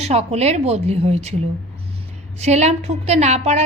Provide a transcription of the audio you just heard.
সকলের বদলি হয়েছিল। সেলাম ঠুকতে না পারার।